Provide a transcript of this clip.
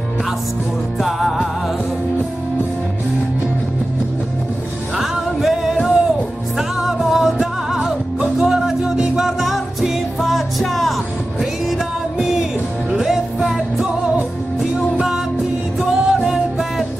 Ascolta. Almeno stavolta col coraggio di guardarci in faccia, ridammi l'effetto di un battito nel petto.